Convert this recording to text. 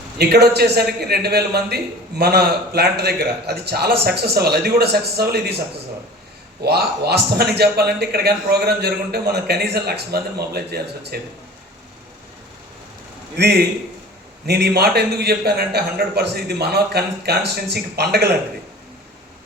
ఇక్కడ వచ్చేసరికి 2000 మంది మన ప్లాంట్ దగ్గర. అది చాలా సక్సెస్ అవ్వాలి, అది కూడా సక్సెస్ అవ్వాలి, ఇది సక్సెస్ అవ్వాలి. వాస్తవానికి చెప్పాలంటే ఇక్కడ కానీ ప్రోగ్రామ్ జరుగుంటే మనం కనీసం 1,00,000 మందిని మొబిలైజ్ చేయాల్సి వచ్చేది. ఇది నేను ఈ మాట ఎందుకు చెప్పానంటే 100% ఇది మన కాన్స్టిట్యున్సీకి పండగ లాంటిది.